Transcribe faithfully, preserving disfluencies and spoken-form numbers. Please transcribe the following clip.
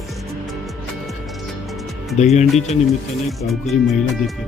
दहीहंडीच्या निमित्ताने गावकरी महिला देखील.